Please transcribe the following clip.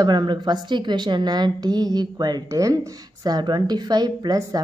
அப்போ நம்மளுக்கு first equation என்ன? T equal to 25 plus.